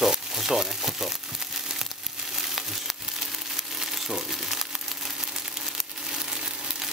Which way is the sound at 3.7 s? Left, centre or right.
Centre.